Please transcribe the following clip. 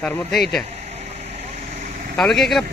তার মধ্যে এইটা। তাহলে কি এগুলো?